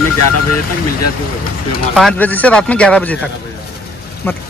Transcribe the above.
11 बजे तक मिल जाती है। 5 बजे से रात में 11 बजे तक। मतलब।